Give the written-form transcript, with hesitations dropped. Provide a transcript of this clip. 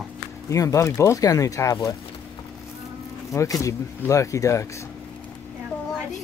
You and Bubby both got a new tablet. Look at you lucky ducks. Yeah, I didn't.